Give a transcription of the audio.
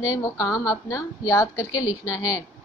वो काम अपना याद करके लिखना है।